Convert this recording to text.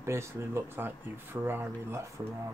Basically looks like the Ferrari LaFerrari.